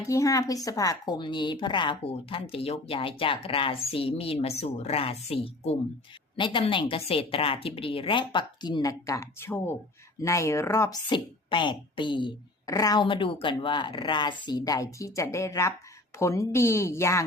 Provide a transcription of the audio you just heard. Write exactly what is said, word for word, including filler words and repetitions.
ที่ ห้า พฤษภาคมนี้พระราหูท่านจะยกย้ายจากราศีมีนมาสู่ราศีกุม ในตำแหน่งเกษตราธิบดีและปกิณกะโชค ในรอบ สิบแปด ปี เรามาดูกันว่าราศีใดที่จะได้รับผลดีอย่าง